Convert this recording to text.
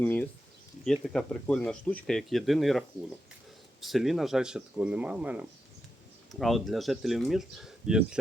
Міст є така прикольна штучка, як єдиний рахунок. В селі, на жаль, ще такого нема в мене. А от для жителів міст є.